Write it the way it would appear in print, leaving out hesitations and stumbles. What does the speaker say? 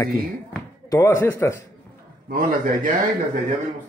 Aquí. Todas estas. No, las de allá y las de allá del.